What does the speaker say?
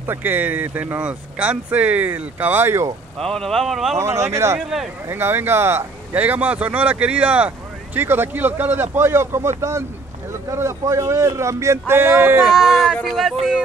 Hasta que se nos canse el caballo. Vámonos, vámonos, vámonos, hay que mira. Seguirle. Venga, venga. Ya llegamos a Sonora, querida. Chicos, aquí los carros de apoyo, ¿cómo están? Los carros de apoyo, a ver, ambiente. Aloha, sigo así.